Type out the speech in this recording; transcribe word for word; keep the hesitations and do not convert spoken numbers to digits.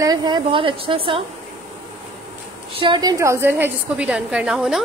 है बहुत अच्छा सा shirt and trouser है, जिसको भी डन करना हो ना।